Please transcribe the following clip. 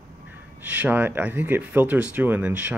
shine. I think it filters through and then